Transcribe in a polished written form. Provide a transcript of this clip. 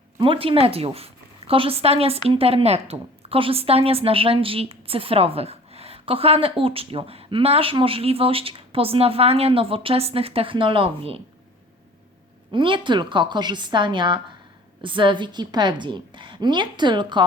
Multimediów, korzystania z internetu, korzystania z narzędzi cyfrowych. Kochany uczniu, masz możliwość poznawania nowoczesnych technologii. Nie tylko korzystania z Wikipedii, nie tylko